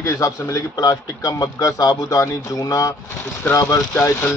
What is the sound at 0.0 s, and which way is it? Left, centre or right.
Speech, left.